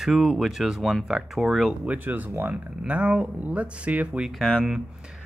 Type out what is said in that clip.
2, which is 1 factorial, which is 1. And now let's see if we can